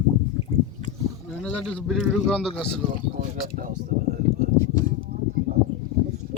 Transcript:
Video করার দরকার ছিল।